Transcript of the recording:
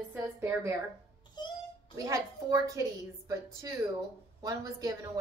This is Bear Bear. We had 4 kitties, but 2, one was given away.